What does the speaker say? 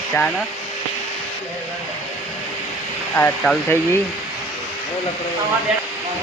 ચાને આ ચાલુ થઈ ગઈ.